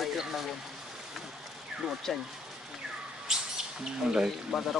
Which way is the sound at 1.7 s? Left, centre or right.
Centre.